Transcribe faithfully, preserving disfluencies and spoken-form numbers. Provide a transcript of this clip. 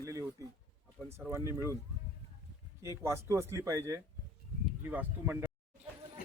मांडलेली होती आपण सर्वांनी मिळून की एक वास्तू असली पाहिजे, जी वास्तू मंडळ.